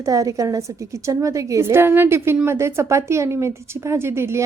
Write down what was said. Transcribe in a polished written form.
तयारी करण्यासाठी किचनमध्ये गेले. मिस्टरांना टिफिनमध्ये चपाती आणि मेथीची भाजी दिली.